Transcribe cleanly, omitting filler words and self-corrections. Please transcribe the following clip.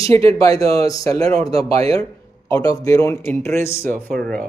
Initiated by the seller or the buyer out of their own interests for